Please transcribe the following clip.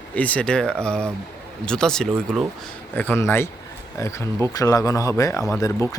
এই সাইডে জুতা ছিল, ওইগুলো এখন নাই। এখন বুকরা লাগানো হবে আমাদের বুকরা।